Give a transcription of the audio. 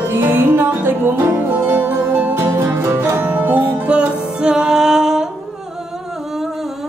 E não tenho amor. O passado.